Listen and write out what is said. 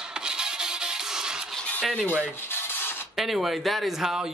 Anyway, that is how